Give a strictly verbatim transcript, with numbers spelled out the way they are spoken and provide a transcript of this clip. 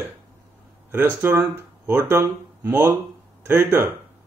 Restaurant, hotel, mall, theatre.